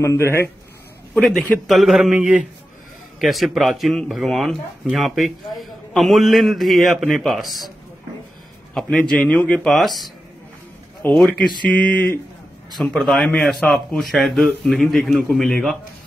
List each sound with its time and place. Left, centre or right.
0.0 s speech: left
1.7 s speech: centre
8.7 s a man's voice: centre
9.7 s speech: centre
11.1 s a man's voice: centre
12.9 s speech: centre